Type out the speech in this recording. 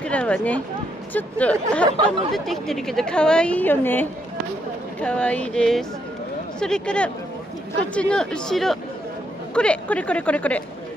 桜はね、ちょっと葉っぱも出てきてるけど可愛いよね。可愛いです。それからこっちの後ろ、これこれこれこれこれ。